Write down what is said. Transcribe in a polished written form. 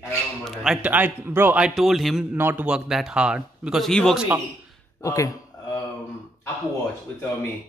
I don't know. Bro, I told him not to work that hard because he works hard. Okay. Apple Watch will tell me.